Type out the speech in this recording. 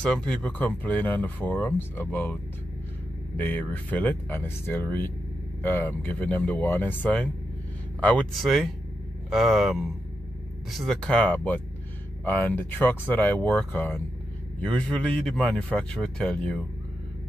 Some people complain on the forums about they refill it and it's still giving them the warning sign. I would say this is a car, but on the trucks that I work on, usually the manufacturer tell you